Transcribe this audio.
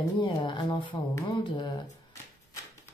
Mis un enfant au monde.